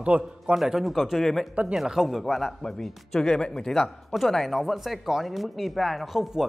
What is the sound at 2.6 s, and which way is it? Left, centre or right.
Speech, centre.